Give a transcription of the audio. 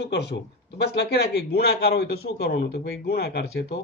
કરશું? તો બસ લખી નાખી, ગુણાકાર હોય તો શું કરવાનું? તો ભાઈ, ગુણાકાર છે તો.